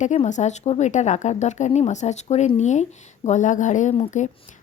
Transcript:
Massage করবো। এটা রাখার দরকার নেই, মাসাজ করে নিয়েই গলা, ঘাড়ে, মুখে।